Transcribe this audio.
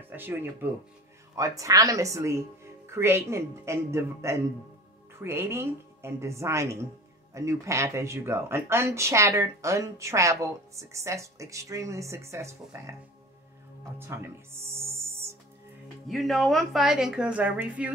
That's you and your boo. Autonomously creating and creating and designing a new path as you go. An unchattered, untraveled, successful, extremely successful path. Autonomous. You know I'm fighting because I refuse.